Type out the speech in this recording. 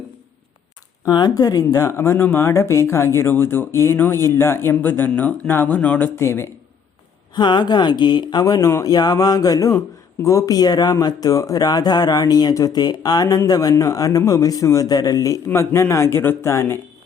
ಆದ್ದರಿಂದ ಅವನು ಮಾಡಬೇಕಾಗಿರುವುದು ಏನೂ ಇಲ್ಲ ಎಂಬುದನ್ನು ನಾವು ನೋಡುತ್ತೇವೆ. ಹಾಗಾಗಿ ಅವನು ಯಾವಾಗಲೂ ಗೋಪಿಯರ ಮತ್ತು ರಾಧಾರಾಣಿಯ ಜೊತೆ ಆನಂದವನ್ನು ಅನುಭವಿಸುವುದರಲ್ಲಿ ಮಗ್ನನಾಗಿರುತ್ತಾನೆ.